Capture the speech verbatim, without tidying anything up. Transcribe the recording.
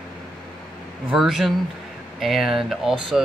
version, and also